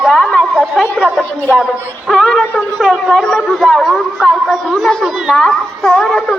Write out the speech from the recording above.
माझा छत्रपती राव. थोर तुमचे कर्म जिजाऊ, काय कधी न फिटणार. थोर.